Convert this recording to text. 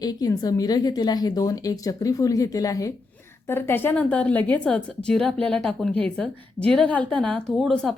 1 inch मिरं घेतलेलं आहे, 2 1 चक्री फूल घेतलेलं आहे. तर त्याच्यानंतर लगेचच जिरं आपल्याला टाकून घ्यायचं. जिरं घालताना थोडंसं.